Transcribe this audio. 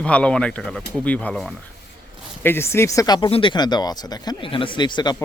ভালো মানের একটা কালার, খুবই ভালো মানের। এই যে স্লিভসের কাপড় কিন্তু এখানে দেওয়া আছে, দেখেন এখানে স্লিভসের কাপড়।